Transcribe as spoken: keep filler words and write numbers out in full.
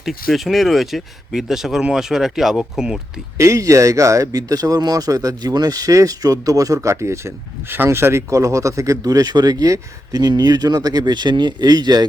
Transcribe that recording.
ঠিক পেছনেই রয়েছে বিদ্যাসাগর মহাশয়ের একটি আবক্ষ মূর্তি। এই জায়গায় বিদ্যাসাগর মহাশয় তার জীবনের শেষ চোদ্দ বছর কাটিয়েছেন। সাংসারিক কলহতা থেকে দূরে সরে গিয়ে তিনি নির্জনতাকে বেছে নিয়ে এই জায়গায়।